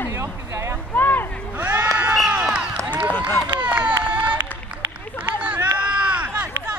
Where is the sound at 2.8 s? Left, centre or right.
Right.